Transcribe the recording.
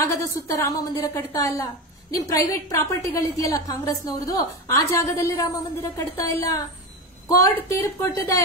ಜಾಗದ ಸುತ್ತ ರಾಮ ಮಂದಿರ ಕಟ್ತಾ ಇಲ್ಲ. ನಿಮ್ ಪ್ರೈವೇಟ್ ಪ್ರಾಪರ್ಟಿಗಳಿದೆಯಲ್ಲ ಕಾಂಗ್ರೆಸ್ನವ್ರದ್ದು, ಆ ಜಾಗದಲ್ಲಿ ರಾಮ ಮಂದಿರ ಕಟ್ತಾ ಇಲ್ಲ. ಕೋರ್ಟ್ ತೀರ್ಪು ಕೊಟ್ಟಿದೆ.